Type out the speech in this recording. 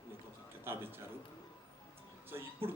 మీకు ఒక కితాబ్ ఇచ్చారు. సో ఇప్పుడు.